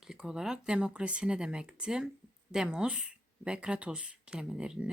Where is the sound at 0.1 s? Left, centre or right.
Centre.